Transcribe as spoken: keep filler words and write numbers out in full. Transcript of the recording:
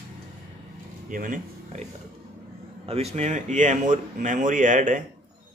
ये मैंने हाइट डाल दी। अब इसमें ये मेमोरी ऐड है।